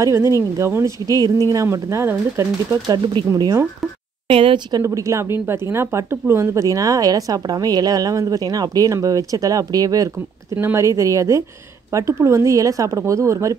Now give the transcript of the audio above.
மாதிரி வந்து நீங்கள் கவனிச்சிக்கிட்டே இருந்தீங்கன்னா மட்டும்தான் அதை வந்து கண்டிப்பாக கண்டுபிடிக்க முடியும். எதை வச்சு கண்டுபிடிக்கலாம் அப்படின்னு பார்த்தீங்கன்னா, பட்டுப்புழு வந்து பார்த்திங்கன்னா இலை சாப்பிடாம இலையெல்லாம் வந்து பார்த்திங்கன்னா அப்படியே நம்ம வச்சதால அப்படியே இருக்கும், தின்ன மாதிரியே தெரியாது. பட்டுப்புழு வந்து இலை சாப்பிடும்போது ஒரு மாதிரி